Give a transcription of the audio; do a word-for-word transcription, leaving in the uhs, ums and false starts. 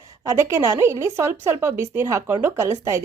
ಅದಕ್ಕೆ ನಾನು ಇಲ್ಲಿ ಸ್ವಲ್ಪ ಸ್ವಲ್ಪ ಬಿಸಿನೀರು ಹಾಕ್ಕೊಂಡು ಕಲಿಸ್ತಾ ಇದ್ದೀನಿ.